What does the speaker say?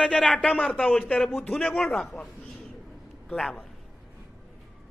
જ્યારે આટા મારતા હોય છે ત્યારે બુદ્ધુને કોણ રાખવાનું? ક્લેવર.